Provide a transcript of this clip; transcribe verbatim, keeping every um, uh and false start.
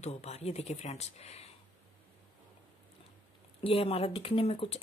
दो बार। ये देखिए फ्रेंड्स, ये हमारा दिखने में कुछ।